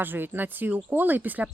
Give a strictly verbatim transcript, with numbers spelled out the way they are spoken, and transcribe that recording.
На ці уколи, і після.